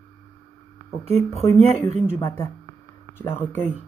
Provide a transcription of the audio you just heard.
Ok? Première urine du matin. Tu la recueilles.